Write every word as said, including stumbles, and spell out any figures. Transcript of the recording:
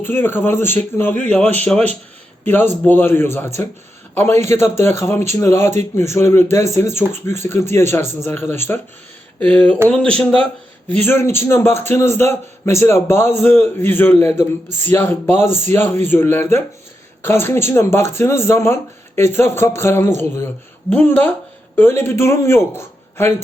Oturuyor ve kafanızın şeklini alıyor. Yavaş yavaş biraz bolarıyor zaten. Ama ilk etapta ya kafam içinde rahat etmiyor şöyle böyle derseniz çok büyük sıkıntı yaşarsınız arkadaşlar. Ee, onun dışında vizörün içinden baktığınızda mesela bazı vizörlerde siyah bazı siyah vizörlerde kaskın içinden baktığınız zaman etraf kapkaranlık oluyor. Bunda öyle bir durum yok. Hani.